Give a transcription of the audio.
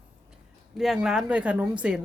เลี้ยงหลานด้วยขนมเส้น